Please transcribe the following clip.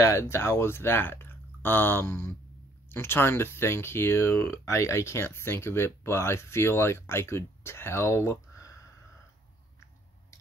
That was that. I'm trying to think here. I can't think of it, but I feel like I could tell.